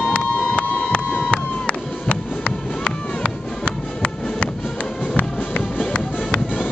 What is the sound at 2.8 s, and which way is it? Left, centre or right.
Music, left.